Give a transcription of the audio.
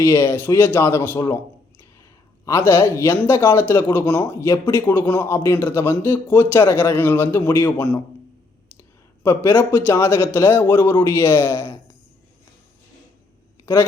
சுய ஜாதகம் சொல்லும். அதை எந்த காலத்தில் கொடுக்கணும், எப்படி கொடுக்கணும் அப்படின்றத வந்து கோச்சார கிரகங்கள் வந்து முடிவு பண்ணும். இப்போ பிறப்பு ஜாதகத்தில் ஒருவருடைய கிரக